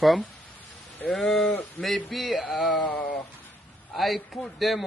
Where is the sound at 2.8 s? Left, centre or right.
Left.